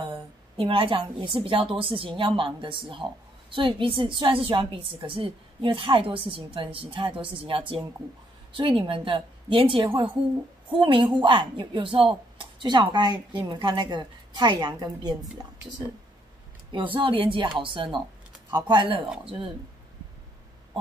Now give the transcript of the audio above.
你们来讲也是比较多事情要忙的时候，所以彼此虽然是喜欢彼此，可是因为太多事情分心，太多事情要兼顾，所以你们的连结会忽明忽暗。有时候，就像我刚才给你们看那个太阳跟鞭子啊，就是有时候连结好深哦，好快乐哦，就是。